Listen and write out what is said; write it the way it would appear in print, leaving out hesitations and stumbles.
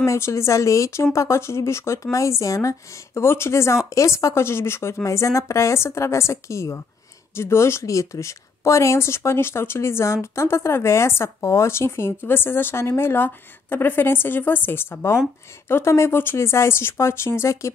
Também utilizar leite e um pacote de biscoito maisena. Eu vou utilizar esse pacote de biscoito maisena para essa travessa aqui, ó, de 2 litros. Porém, vocês podem estar utilizando tanto a travessa, pote, enfim, o que vocês acharem melhor, da preferência de vocês, tá bom? Eu também vou utilizar esses potinhos aqui.